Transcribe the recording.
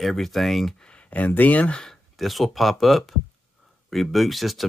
everything. And then this will pop up, reboot system.